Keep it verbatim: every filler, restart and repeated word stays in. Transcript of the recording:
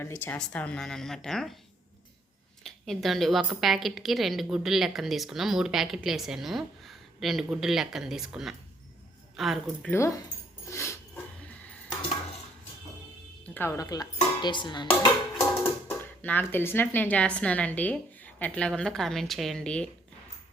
చేస్తూ ఉన్నాను అనమాట. ఇద్దండి, ఒక ప్యాకెట్కి రెండు గుడ్డులు లెక్కన తీసుకున్నా. మూడు ప్యాకెట్లు వేసాను, రెండు గుడ్డులు లెక్కన తీసుకున్నా, ఆరు గుడ్లు. ఇంకా ఉడకలా పెట్టేస్తున్నాను. నాకు తెలిసినట్టు నేను చేస్తున్నానండి. ఎట్లాగుందో కామెంట్ చేయండి.